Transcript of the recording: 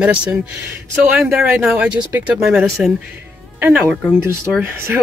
Medicine. So I'm there right now. I just picked up my medicine and now we're going to the store. So.